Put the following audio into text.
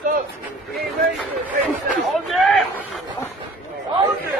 Hold it! Hold it!